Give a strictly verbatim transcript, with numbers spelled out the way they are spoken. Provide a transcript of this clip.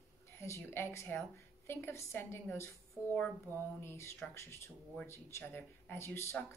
As you exhale, think of sending those four bony structures towards each other as you suck.